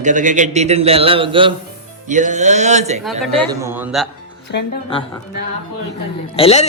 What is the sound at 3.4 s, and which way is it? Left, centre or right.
Speech, centre.